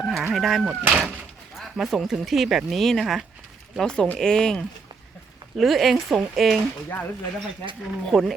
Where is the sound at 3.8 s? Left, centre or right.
Centre.